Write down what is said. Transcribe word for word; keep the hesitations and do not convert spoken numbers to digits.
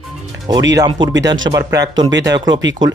হরিরামপুর বিধানসভার প্রাক্তন বিধায়ক রফিকুল।